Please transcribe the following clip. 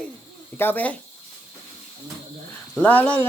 Ikaw be? La la la.